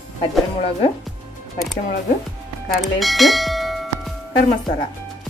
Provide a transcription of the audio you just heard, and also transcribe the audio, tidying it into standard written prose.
വറ്റൽമുളക്, പച്ചമുളക്, കറി ലീവ്സ്, ഗരം മസാല.